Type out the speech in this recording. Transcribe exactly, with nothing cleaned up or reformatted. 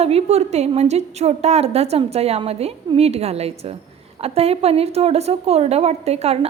चवीपुरते म्हणजे छोटा अर्धा चमचा यामध्ये मीठ घालायचं. आता हे पनीर थोडंसं कोरडं वाटतंय कारण.